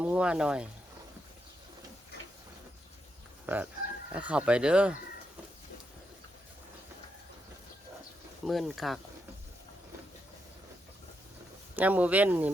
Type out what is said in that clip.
งัวน้อย แล้วเข้าไปเด้อ มึนคัก ยามมื้อเว็นนี่